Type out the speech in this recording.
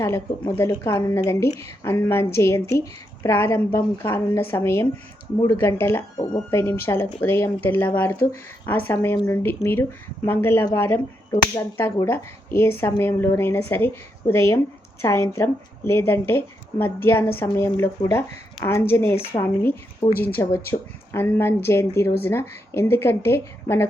మొదలు కానున్నదండి. హనుమాన్ జయంతి ప్రారంభం కానున్న సమయం 3:30 ఉదయం తెల్లవారుతూ ఆ సమయం నుండి మీరు మంగళవారం రోజంతా కూడా ఏ సమయంలోనైనా సరే ఉదయం, సాయంత్రం లేదంటే మధ్యాహ్న సమయంలో కూడా ఆంజనేయ స్వామిని పూజించవచ్చు హనుమాన్ జయంతి రోజున. ఎందుకంటే మన.